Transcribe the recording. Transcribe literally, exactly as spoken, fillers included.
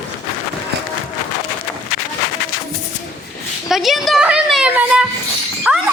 Тоді догони мене.